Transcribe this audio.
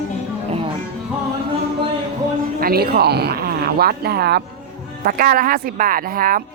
นะครับ อันนี้ของวัดนะครับ ตะกร้าละ50 บาทนะครับ